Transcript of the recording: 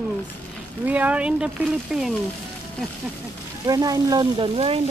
We are in the Philippines. We're not in London. We're in the